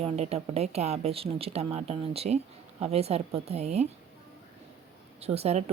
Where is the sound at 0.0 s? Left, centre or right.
Right.